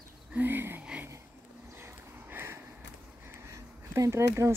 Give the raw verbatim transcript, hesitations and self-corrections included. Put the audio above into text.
Ay, ay, ay. Paint red rose.